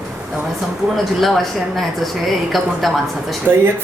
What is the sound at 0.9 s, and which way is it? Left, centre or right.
A woman's voice, centre.